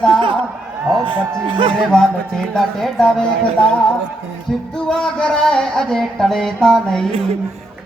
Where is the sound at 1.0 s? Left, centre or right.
Right.